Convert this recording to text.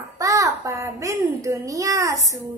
पापा बिन दुनिया।